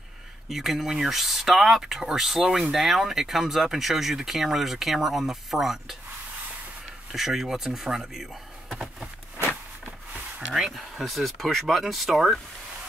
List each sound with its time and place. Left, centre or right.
0.5 s speech: centre
7.2 s speech: centre
10.4 s speech: centre